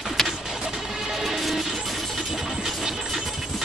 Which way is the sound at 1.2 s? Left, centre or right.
Centre.